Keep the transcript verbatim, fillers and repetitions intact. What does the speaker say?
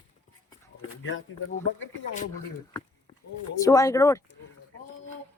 घ्या तिथं उभा कर की एवढं पुढे. शिवा, इकडे वळ.